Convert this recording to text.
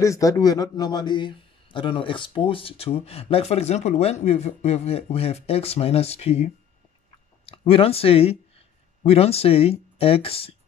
Is that we are not normally, I don't know, exposed to. Like, for example, when we have x minus p, we don't say x.